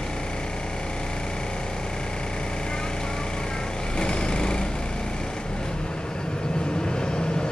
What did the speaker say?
(no speech)